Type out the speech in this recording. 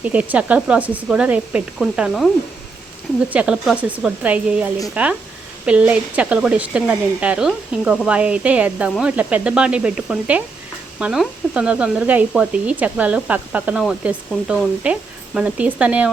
ఇక చెక్కల ప్రాసెస్ కూడా రేపు పెట్టుకుంటాను. ఇంకా చెక్కల ప్రాసెస్ కూడా ట్రై చేయాలి. ఇంకా పిల్లలు అయితే చెక్కలు కూడా ఇష్టంగా తింటారు. ఇంకొక వాయి అయితే వేద్దాము. ఇట్లా పెద్ద బాండి పెట్టుకుంటే మనం తొందర తొందరగా అయిపోతాయి చక్రాలు. పక్క పక్కన తీసుకుంటూ ఉంటే మనం తీస్తూనే.